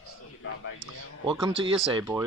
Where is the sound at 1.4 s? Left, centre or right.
Centre.